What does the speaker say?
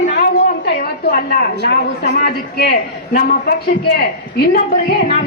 ನಾವು ಅಂತ ಯಾವತ್ತೂ ಅಲ್ಲ, ನಾವು ಸಮಾಜಕ್ಕೆ, ನಮ್ಮ ಪಕ್ಷಕ್ಕೆ, ಇನ್ನೊಬ್ಬರಿಗೆ ನಾವು.